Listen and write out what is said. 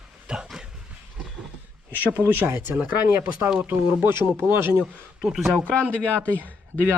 Так. І що виходить? На крані я поставив у робочому положенню. Тут взяв кран 9.